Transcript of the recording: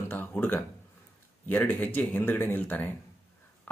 ಹುಡುಗ ಎರಡು ಹೆಜ್ಜೆ ಹಿಂದ್ಗಡೆ ನಿಲ್ತಾನೆ.